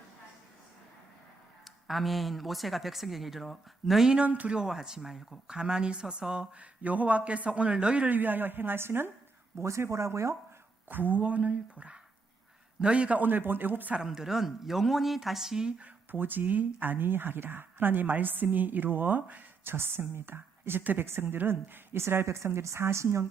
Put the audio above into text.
아멘. 모세가 백성에게 이르러 너희는 두려워하지 말고 가만히 서서 여호와께서 오늘 너희를 위하여 행하시는 무엇을 보라고요? 구원을 보라. 너희가 오늘 본 애굽 사람들은 영원히 다시 보지 아니하리라. 하나님 말씀이 이루어졌습니다. 이집트 백성들은 이스라엘 백성들이 40년